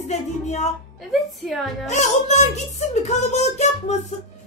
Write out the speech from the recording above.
İzlediğini ya. Evet yani. Onlar gitsin mi, kalabalık yapmasın.